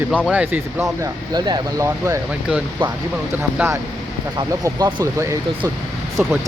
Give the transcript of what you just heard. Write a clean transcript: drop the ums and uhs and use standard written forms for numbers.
รอบก็ได้ 40 รอบเนี่ยแล้วแดดมันร้อนด้วยมันเกินกว่าที่มนุษย์จะทำได้นะครับแล้วผมก็ฝืนตัวเองจนสุดสุดหัวใจ